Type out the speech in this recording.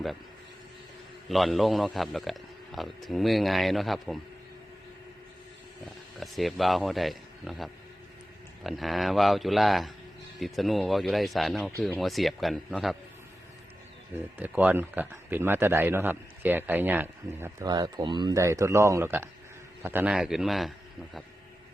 แบบ หล่อนลงเนาะครับ แล้วก็เอาถึงมือง่ายเนาะครับ ผม ก็ save วาล์วเราได้เนาะครับ ปัญหาวาล์วจุฬาติดสนูวาล์วจุฬาอีสานเฮาคือหัวเสียบกันเนาะครับ แต่ก่อนก็เป็นมาแต่ใดเนาะครับ แก้ไขยากนี่ครับ แต่ว่าผมได้ทดลองแล้วก็ พัฒนาขึ้นมานะครับ